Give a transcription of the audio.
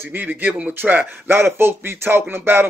You need to give them a try. A lot of folks be talking about them.